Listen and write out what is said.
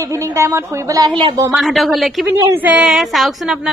Evening টাইমত ফুৰিবলৈ আহিলে বৰমাহঁতৰ ঘৰলৈ। কি পিন্ধি আহিছে চাওকচোন। আপোনাৰ।